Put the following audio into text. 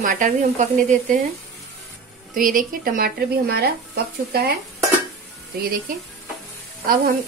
टमाटर भी हम पकने देते हैं। तो ये देखिए टमाटर भी हमारा पक चुका है। तो ये देखिए अब हम